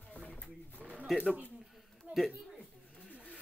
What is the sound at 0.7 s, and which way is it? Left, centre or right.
Pigeon, right.